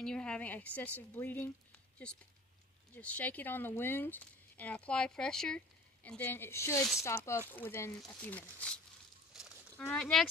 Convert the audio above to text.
When you're having excessive bleeding, just shake it on the wound and apply pressure, and then it should stop up within a few minutes. Alright, next.